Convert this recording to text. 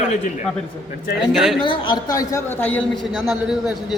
അടുത്ത ആഴ്ച തയ്യൽ മെഷീൻ ഞാൻ നല്ലൊരു വേഷം.